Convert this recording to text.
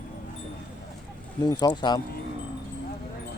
1 2 3